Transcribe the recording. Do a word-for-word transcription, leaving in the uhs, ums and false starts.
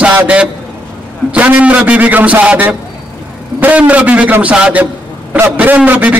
Shahdeo, Gyanendra Vikram Shahdeo, Virendra Vikram Shahdeo र Virendra.